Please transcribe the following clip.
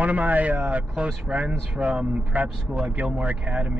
One of my close friends from prep school at Gilmour Academy.